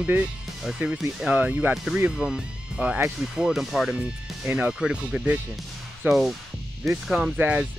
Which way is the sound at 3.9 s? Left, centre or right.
Centre.